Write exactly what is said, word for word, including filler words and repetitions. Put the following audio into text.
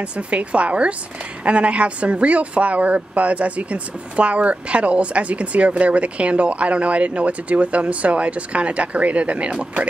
And some fake flowers. And then I have some real flower buds, as you can see, flower petals, as you can see over there with a candle. I don't know, I didn't know what to do with them, so I just kind of decorated and made them look pretty.